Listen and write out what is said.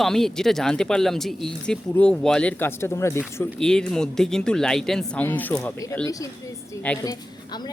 আমি যেটা জানতে পারলাম যে এই যে পুরো ওয়ালের কাজটা তোমরা দেখছো, এর মধ্যে কিন্তু light and sound show হবে। এটা বেশ ইন্টারেস্টিং। একদম। মানে আমরা।